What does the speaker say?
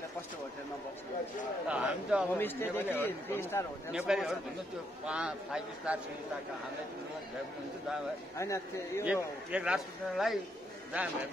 कस्तो होटलमा बस्नुहुन्छ? हामी त अब होमस्टेदेखि 3 स्टार होटल। नेपालीहरू भन्नु त्यो 5 स्टार 6 स्टार हामीलाई त्यो भए पनि हुन्छ जहाँ भए। होइन, यो एक राष्ट्रलाई जहाँ भए।